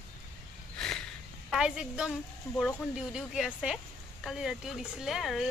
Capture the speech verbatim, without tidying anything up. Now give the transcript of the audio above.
Guys, একদম বৰষুণ দিওঁ দিওঁকৈ আছে। কালি ৰাতিও দিছিলে আৰু।